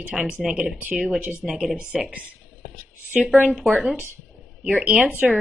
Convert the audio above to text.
Times negative 2, which is negative 6. Super important. Your answer